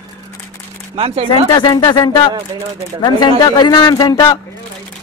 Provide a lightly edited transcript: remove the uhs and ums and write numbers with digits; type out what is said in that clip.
Ma'am centre. Centre, centre, centre. Ma'am centre, Kareena ma'am centre.